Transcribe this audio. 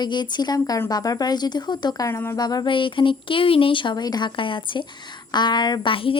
গিয়েছিলাম, কারণ বাবার বাড়ি যদি হতো, কারণ আমার বাবার বাড়ি এখানে কেউই নেই, সবাই ঢাকায় আছে। আর বাহিরে।